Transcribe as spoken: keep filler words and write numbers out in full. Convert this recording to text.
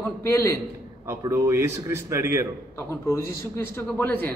যখন পেলেন, అప్పుడు యేసుక్రీస్తుని అడిగారు. তখন প্রভু যীশু খ্রিস্টকে বলেছেন।